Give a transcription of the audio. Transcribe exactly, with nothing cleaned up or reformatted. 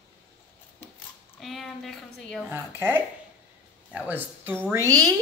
And there comes the yolk. Okay. That was three.